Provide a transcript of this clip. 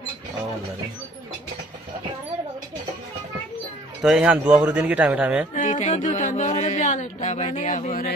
Ó Allah re. Toi yián dúa fore de niki thaime thaime? Dui thaim dúa fore, dabai diya fore.